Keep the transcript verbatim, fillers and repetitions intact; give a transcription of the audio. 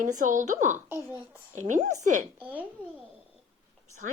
Aynısı oldu mu? Evet. Emin misin? Evet. Sanki.